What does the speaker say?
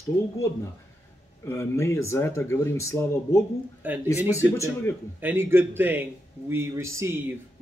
Что угодно. Мы за это говорим слава Богу и спасибо человеку. Any good thing we receive,